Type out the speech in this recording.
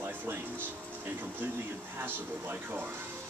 By flames and completely impassable by car.